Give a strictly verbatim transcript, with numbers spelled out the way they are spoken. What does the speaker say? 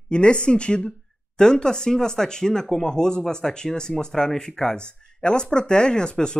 E nesse sentido, tanto a simvastatina como a rosuvastatina se mostraram eficazes. Elas protegem as pessoas